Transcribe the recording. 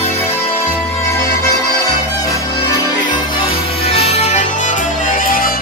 (no speech)